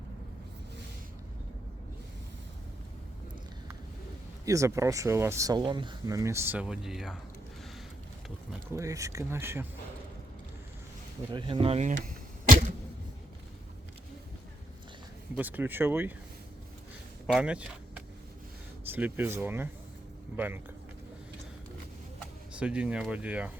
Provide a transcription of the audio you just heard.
І запрошую вас в салон на місце водія. Тут наклеїчки наші оригінальні. Безключовий, пам'ять, сліпі зони, бенк. Сидіння водія.